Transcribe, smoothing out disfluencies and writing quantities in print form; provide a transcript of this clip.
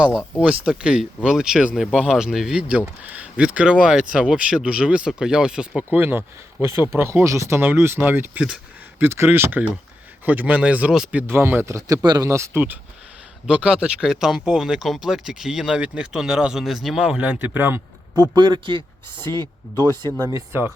Ось такий величезний багажний відділ. Відкривається взагалі дуже високо. Я ось спокійно ось проходжу, становлюсь навіть під кришкою. Хоч в мене і зрост під 2 метри. Тепер в нас тут докаточка і там повний комплектик. Її навіть ніхто ні разу не знімав. Гляньте, прям пупирки всі досі на місцях.